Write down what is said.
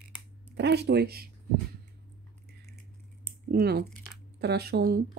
Traz dois. Não, traz só um.